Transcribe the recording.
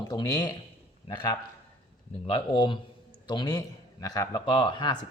ตรงนี้นะครับ 100 โอห์มตรงนี้นะครับ แล้วก็